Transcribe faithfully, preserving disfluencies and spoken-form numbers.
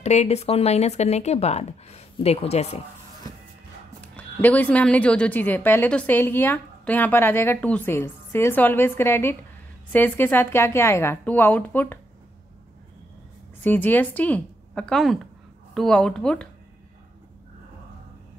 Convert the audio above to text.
Trade discount minus करने के बाद। देखो जैसे देखो इसमें हमने जो जो चीज़ें पहले तो सेल किया तो यहाँ पर आ जाएगा to sales, sales always credit, sales के साथ क्या क्या आएगा, to output C G S T account, to output।